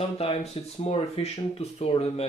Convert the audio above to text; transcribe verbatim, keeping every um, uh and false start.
Sometimes it's more efficient to store the